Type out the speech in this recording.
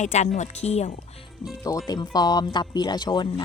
จันหนวดเขี้ยวนี่โตเต็มฟอร์มตับวีรชน